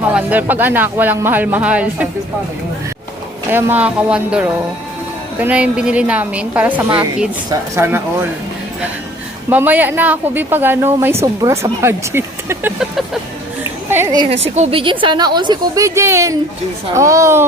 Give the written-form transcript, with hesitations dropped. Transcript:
Ka-wonder, pag anak, walang mahal-mahal. Kaya mga ka-wonder, oh. Ito na yung binili namin para sa mga kids. Sana all. Mamaya na ako, Bi, pag ano, may sobra sa budget. Ayun, eh, si Kobe Jin, sana all si Kobe Jin. Oo.